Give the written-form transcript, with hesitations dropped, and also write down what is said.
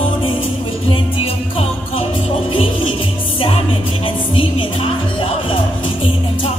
Loaded with plenty of cocoa, opihi, salmon, and steaming hot laulau. We ate and talked.